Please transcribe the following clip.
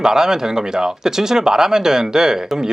말하면 되는 겁니다. 근데 진실을 말하면 되는데 좀.